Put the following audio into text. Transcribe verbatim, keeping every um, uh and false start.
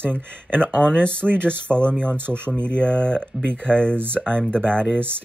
And honestly, just follow me on social media because I'm the baddest.